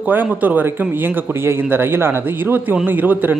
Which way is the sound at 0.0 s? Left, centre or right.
Right.